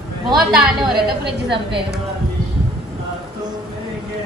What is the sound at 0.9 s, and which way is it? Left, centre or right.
Speech, right.